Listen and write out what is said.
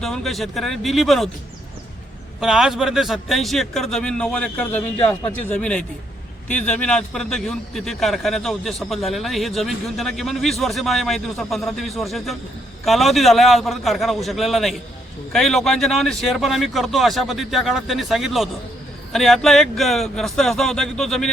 म्हणून काही शेतकऱ्यांनी दिली पण होती. पण आजपर्यंत 87 एकर जमीन, 90 एकर जमीनच्या आसपासची जमीन आहे ती ती जमीन आजपर्यंत घेऊन तिथे कारखान्याचा उद्देश सफल झालेला नाही. हे जमीन घेऊन त्यांना किमान 20 वर्षे, माझ्या माहितीनुसार 15 ते 20 वर्षाचा कालावधी झाला आहे, आजपर्यंत कारखाना होऊ शकलेला नाही. काही लोकांच्या नावाने शेअर पण आम्ही करतो अशा पद्धती त्या काळात त्यांनी सांगितलं होतं. आणि यातला एक ग्रस्त असा होता की तो जमीन.